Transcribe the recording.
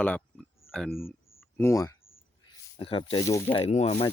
รับงัวนะครับ จะโยกย้ายงัวมา